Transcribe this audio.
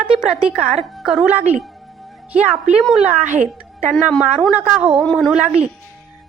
ती प्रतिकार करू लागली. ही आपली मुलं आहेत, त्यांना मारू नका हो म्हणू लागली.